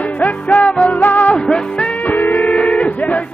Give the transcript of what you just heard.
And come along with me.